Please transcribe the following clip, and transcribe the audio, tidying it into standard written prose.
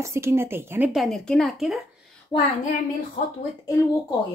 نفسك النتائج. هنبدأ نركنها كده وهنعمل خطوة الوقاية.